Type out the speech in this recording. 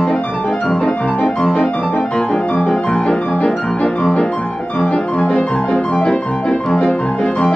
(no speech)